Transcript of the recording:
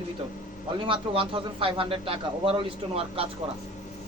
ভিতর অনলি মাত্র 1500 টাকা, overall stone work কাজ করা।